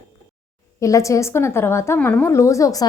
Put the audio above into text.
ఇలా చేసుకున్న తర్వాత మనము లూజ్ ఒకసారి.